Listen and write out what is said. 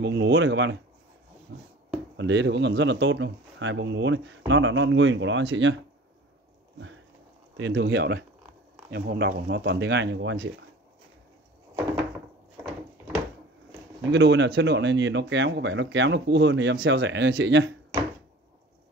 Bông lúa này các bác này. Phần đế thì vẫn còn rất là tốt luôn. Hai bông lúa này, nó là nó nguyên của nó anh chị nhá. Tên thương hiệu đây, em không đọc nó toàn tiếng Anh như các anh chị. Những cái đôi nào chất lượng này nhìn nó kém, có vẻ nó kém, nó cũ hơn thì em sale rẻ cho anh chị nhé.